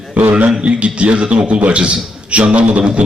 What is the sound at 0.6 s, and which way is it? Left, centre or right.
A man's voice, right.